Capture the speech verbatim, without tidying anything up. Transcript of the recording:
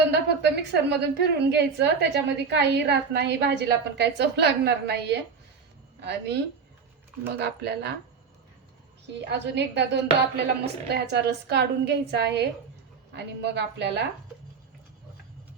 दोनदा फक्त मिक्सरमधून फिरवून घ्यायचं, त्याच्यामध्ये काही राहत नाही, भाजीला पण काही चव लागणार नाहीये. आणि मग आपल्याला ही अजून एकदा दोनदा आपल्याला मस्त ह्याचा रस काढून घ्यायचा आहे आणि मग आपल्याला.